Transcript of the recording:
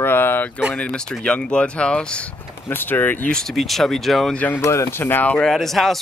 We're going to Mr. Youngblood's house. Mr. Used to be Chubby Jones Youngblood, and to now we're at his house.